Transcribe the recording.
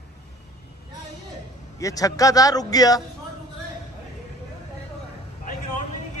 ये छक्का था, रुक गया।